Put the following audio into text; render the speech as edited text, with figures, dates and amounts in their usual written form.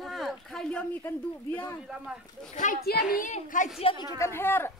Khai lio mi kan duh bia. Khai cia mi. Khai cia mi khi kan herh.